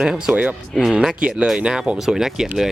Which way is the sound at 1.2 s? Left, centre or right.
Centre.